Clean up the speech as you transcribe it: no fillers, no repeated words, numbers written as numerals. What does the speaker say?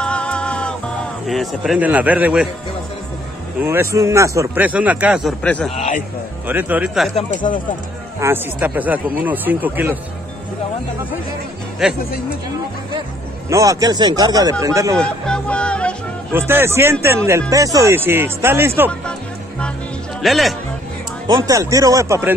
Se prende en la verde, güey. No, es una sorpresa, una caja sorpresa. Ay, joder. Ahorita, ahorita. ¿Qué tan pesada está? Ah, sí está pesada, como unos 5 kilos. ¿Sí la aguantan los 6? ¿Eh? 6 metros, ¿no? No, aquel se encarga de prenderlo, güey. Ustedes sienten el peso y si está listo. Lele, ponte al tiro, güey, para prender.